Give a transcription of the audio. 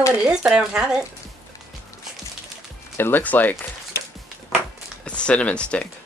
What it is, but I don't have it. It looks like a cinnamon stick.